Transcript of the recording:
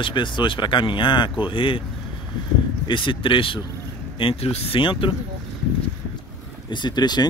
As pessoas para caminhar, correr. Esse trecho entre o centro, esse trecho.